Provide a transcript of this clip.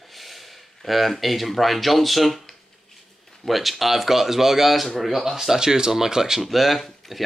Agent Brian Johnson, which I've got as well, guys. I've already got that statue. It's on my collection up there. If you